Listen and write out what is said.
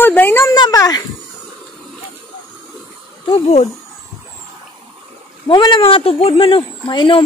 Mainom na ba? Tubod. Mo man ang mga tubod man oh, mainom.